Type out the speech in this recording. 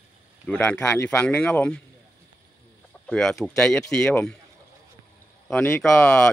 ดูด้านข้างอีกฝั่งหนึงครับผม เผื่อถูกใจ FC ครับผม ตอนนี้ก็